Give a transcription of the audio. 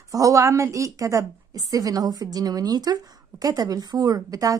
فهو عمل إيه؟ كتب ال7 اهو في ال denominator، وكتب ال4 بتاعته.